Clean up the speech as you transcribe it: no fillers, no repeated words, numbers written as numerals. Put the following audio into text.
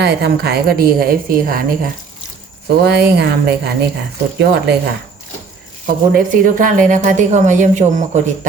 ทำขายก็ดีค่ะ FC ค่ะนี่ค่ะ สวยงามเลยค่ะนี่ค่ะ สุดยอดเลยค่ะ ขอบคุณ FC ทุกท่านเลยนะคะ ที่เข้ามาเยี่ยมชมมากดติดตาม